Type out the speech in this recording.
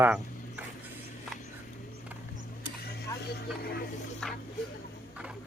าง